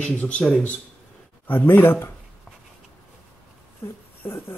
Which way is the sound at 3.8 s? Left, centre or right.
Left.